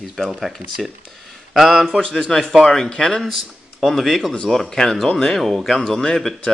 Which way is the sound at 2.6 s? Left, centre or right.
Centre.